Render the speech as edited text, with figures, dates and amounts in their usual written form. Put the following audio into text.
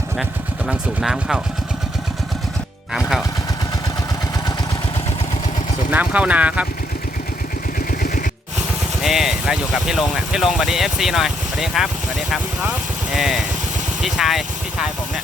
เห็นไหมกำลังสูบน้ำเข้า น้ำเข้า สูบน้ำเข้านาครับ นี่เราอยู่กับพี่ลงอ่ะพี่ลงสวัสดี FC หน่อยสวัสดีครับสวัสดีครับ ครับ เอพี่ชายผมเนี่ย